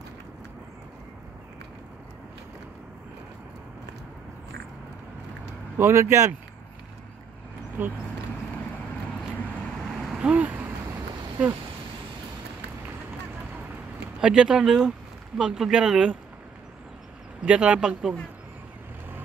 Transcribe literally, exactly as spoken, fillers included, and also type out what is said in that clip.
Huwag na dyan. Ah. Ah. Adya tra na. Magtudya na. Diyan tra pagtur.